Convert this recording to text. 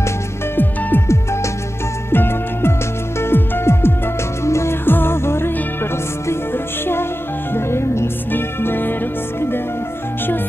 Не говори, прости, прощай, даремно слів не розкидай, що.